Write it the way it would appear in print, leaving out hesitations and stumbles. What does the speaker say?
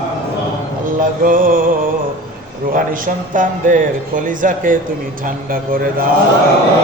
আল্লাহ গো, Rouhani সন্তানদের কলিজাকে তুমি ঠান্ডা করে দাও।